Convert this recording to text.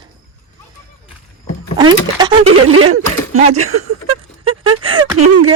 आई, alien माझ्या मुंग्या.